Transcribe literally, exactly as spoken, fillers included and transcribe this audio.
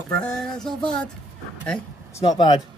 That's not bad. Hey, it's not bad.